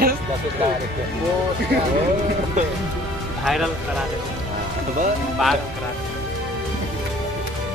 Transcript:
Viral करा दे, पागल करा दे।